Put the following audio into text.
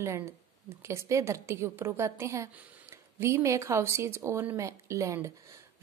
Land. किस पे? धरती के ऊपर उगाते हैं। We make houses on land.